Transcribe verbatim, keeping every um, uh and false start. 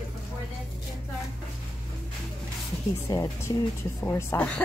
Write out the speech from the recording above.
He said two to four cycles.